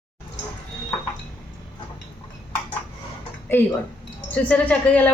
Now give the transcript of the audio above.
ఇదిగోండి చూసారా చక్కగా ఎలా.